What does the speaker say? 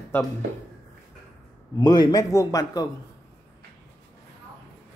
Tầm 10 mét vuông ban công.